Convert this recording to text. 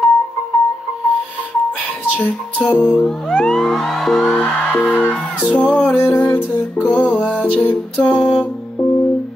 아직도 네 소리를 듣고 아직도.